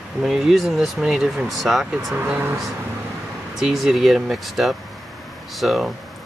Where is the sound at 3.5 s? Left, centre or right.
Centre.